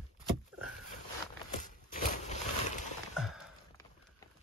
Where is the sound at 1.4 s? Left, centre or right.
Left.